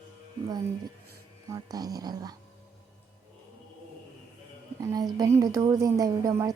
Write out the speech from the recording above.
ಬಂದ್ವಿ. ನೋಡ್ತಾ ಇದ್ದೀರಲ್ವ, ನನ್ನ ಹಸ್ಬೆಂಡು ದೂರದಿಂದ ವೀಡಿಯೋ ಮಾಡ್ತಾ.